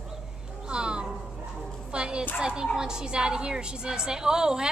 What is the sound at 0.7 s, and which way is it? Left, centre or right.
Cat, right.